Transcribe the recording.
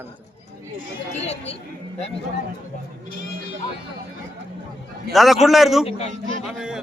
दादा, कुठला आहे रे तू?